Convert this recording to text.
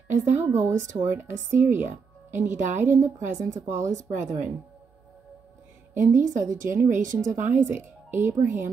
As thou goest toward Assyria. And he died in the presence of all his brethren. And these are the generations of Isaac, Abraham.